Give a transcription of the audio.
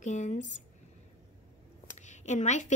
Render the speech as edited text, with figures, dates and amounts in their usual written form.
And my